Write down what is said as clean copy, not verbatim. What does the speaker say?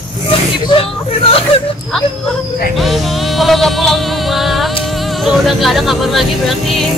Ibu, aku kalau nggak pulang ke rumah, kalau udah nggak ada kabar lagi berarti.